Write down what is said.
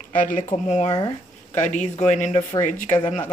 Add a little more, because these going in the fridge, because I'm not